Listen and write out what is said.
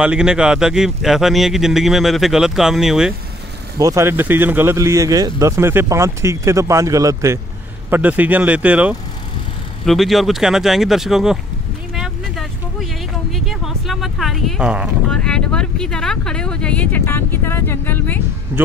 मालिक ने कहा था कि ऐसा नहीं है कि ज़िंदगी में मेरे से गलत काम नहीं हुए, बहुत सारे डिसीजन गलत लिए गए, 10 में से 5 ठीक थे तो 5 गलत थे, पर डिसीजन लेते रहो। रूबी जी और कुछ कहना चाहेंगी दर्शकों को? नहीं, मैं अपने दर्शकों को यही कहूंगी कि हौसला मत हारिए। और एडवर्ब की तरह खड़े हो जाइए, चट्टान की तरह जंगल में। जो।